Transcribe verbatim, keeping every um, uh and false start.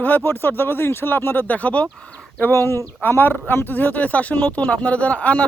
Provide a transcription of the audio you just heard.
কীভাবে পরিচর্যা করছি ইনশাল্লাহ আপনাদের দেখাবো। এবং আমার আমি তো যেহেতু এই চাষের নতুন, আপনারা যারা আনার।